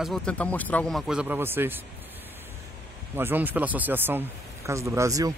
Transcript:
Mas vou tentar mostrar alguma coisa para vocês. Nós vamos pela Associação Casa do Brasil.